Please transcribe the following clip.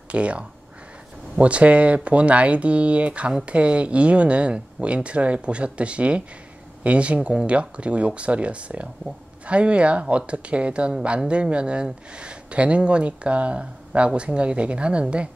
할게요. 뭐 제 본 아이디의 강퇴 이유는 뭐 인트로에 보셨듯이 인신공격 그리고 욕설이었어요. 뭐 사유야 어떻게든 만들면은 되는 거니까 라고 생각이 되긴 하는데.